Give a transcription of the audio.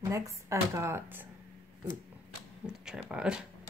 Next, I got, ooh, tripod.